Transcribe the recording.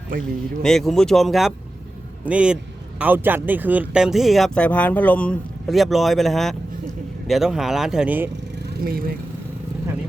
ไม่มีด้วย นี่คุณผู้ชมครับ นี่เอาจัดนี่คือเต็มที่ครับสายพานพัดลมเรียบร้อยไปแล้วฮะ เดี๋ยวต้องหาร้านแถวนี้ มีไหมแถวนี้